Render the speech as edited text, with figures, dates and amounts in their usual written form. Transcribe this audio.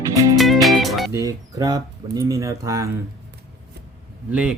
สวัสดีครับ วันนี้มีแนวทาง เลข